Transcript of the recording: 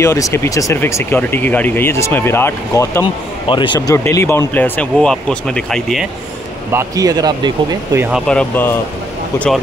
और इसके पीछे सिर्फ एक सिक्योरिटी की गाड़ी गई है जिसमें विराट, गौतम और ऋषभ जो दिल्ली बाउंड प्लेयर्स हैं वो आपको उसमें दिखाई दिए हैं। बाकी अगर आप देखोगे तो यहाँ पर अब कुछ और।